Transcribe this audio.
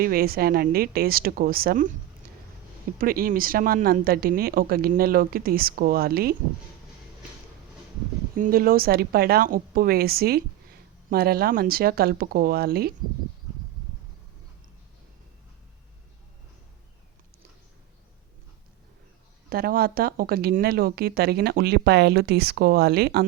వేసానండి టేస్ట్ కోసం. ఇప్పుడు ఈ మిశ్రమాన్ని అంతటిని ఒక గిన్నెలోకి తీసుకోవాలి. ఇందులో సరిపడా ఉప్పు వేసి మరలా మంచిగా కలుపుకోవాలి. తర్వాత ఒక గిన్నెలోకి తరిగిన ఉల్లిపాయలు తీసుకోవాలి.